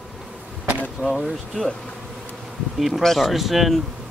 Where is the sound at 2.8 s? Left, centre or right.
Centre.